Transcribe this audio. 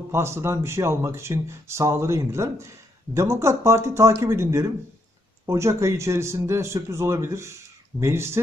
Pastadan bir şey almak için sahalara indiler. Demokrat Parti takip edin derim. Ocak ayı içerisinde sürpriz olabilir. Mecliste.